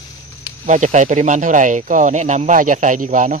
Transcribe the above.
ว่าจะใส่ปริมาณเท่าไหร่ก็แนะนำว่าอย่าใส่ดีกว่าเนาะ